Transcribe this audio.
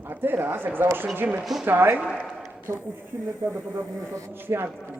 A teraz, jak zaoszczędzimy tutaj, to puścimy prawdopodobnie już od ćwiartki.